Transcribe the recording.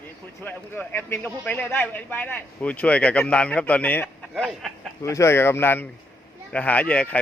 ผู้ช่วยแอดมินก็พูดไปเรื่อยได้อธิบายได้ ผู้ช่วยกับกำนันครับตอนนี้ เฮ้ย ผู้ช่วยกับกำนันจะหาแย่ไข่